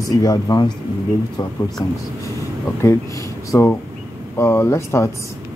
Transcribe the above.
If you're advanced, you'll be able to approach songs. Okay, so let's start.